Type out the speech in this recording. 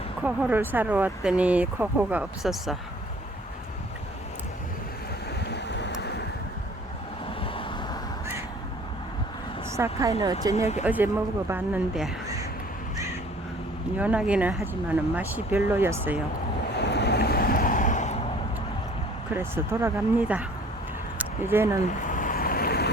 코호를 사러 왔더니 코호가 없었어. 사카이는 저녁 어제 먹어봤는데 연하기는 하지만 맛이 별로였어요. 그래서 돌아갑니다. 이제는.